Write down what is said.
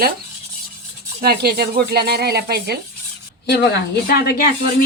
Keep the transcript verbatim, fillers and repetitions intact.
बाकी याच्यात गोटल्या नाही राहिल्या पाहिजे. हे बघा, इथं आता गॅसवर मी.